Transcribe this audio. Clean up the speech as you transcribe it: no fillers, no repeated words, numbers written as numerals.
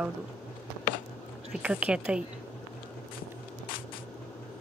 Fica quieto aí.